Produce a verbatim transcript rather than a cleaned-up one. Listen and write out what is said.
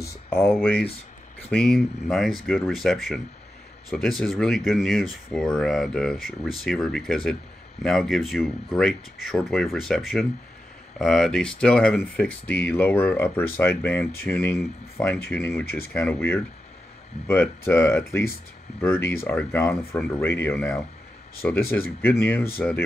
Always clean, nice, good reception. So this is really good news for uh, the receiver because it now gives you great shortwave reception. Uh, they still haven't fixed the lower upper sideband tuning, fine tuning, which is kind of weird. But uh, at least birdies are gone from the radio now. So this is good news. Uh, they